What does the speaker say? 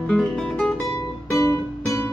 (no speech)